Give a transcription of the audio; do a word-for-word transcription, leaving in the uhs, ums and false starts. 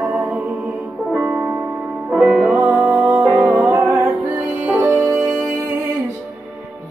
Lord, please.